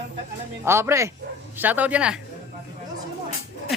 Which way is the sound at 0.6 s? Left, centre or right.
Centre.